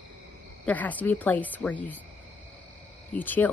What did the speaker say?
There has to be a place where you chill.